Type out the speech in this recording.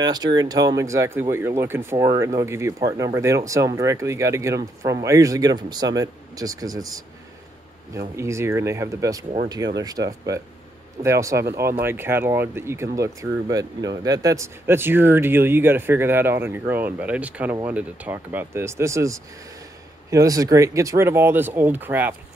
Master and tell them exactly what you're looking for, and they'll give you a part number. They don't sell them directly. You got to get them from, I usually get them from Summit just because it's, you know, easier and they have the best warranty on their stuff. But they also have an online catalog that you can look through. But, you know, that's your deal. You got to figure that out on your own. But I just kind of wanted to talk about this. This is, you know, this is great. It gets rid of all this old crap.